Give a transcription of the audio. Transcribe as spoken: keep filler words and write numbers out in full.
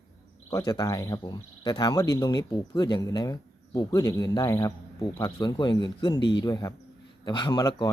ก็จะตายครับผม แต่ถามว่าดินตรงนี้ปลูกพืชอย่างอื่นได้ไหมปลูกพืชอย่างอื่นได้ครับ ปลูกผักสวนครัวอย่างอื่นขึ้นดีด้วยครับ แต่ว่ามะละกอ